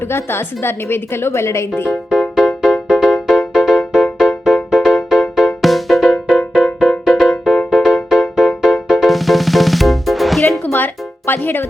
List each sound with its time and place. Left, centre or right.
0.0 s a woman's voice: left
2.0 s music: centre
10.7 s speech: left